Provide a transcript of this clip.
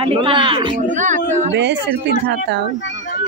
Base पिंधाता।